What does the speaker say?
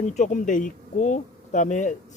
조금 돼 있고, 그 다음에.